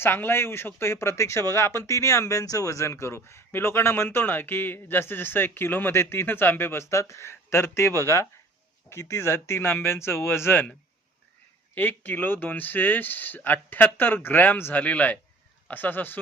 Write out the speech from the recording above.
चांगला येऊ शकतो हे प्रत्यक्ष बघा. आपण तिन्ही आंब्यांचं वजन करू. मी लोकांना म्हणतो ना की जास्तीत जास्त 1 किलोमध्ये तीनच आंबे बसतात, तर ते बघा किती तीन आंब्यांचं वजन 1 किलो 278 ग्रॅम झालेलं आहे. असा असा.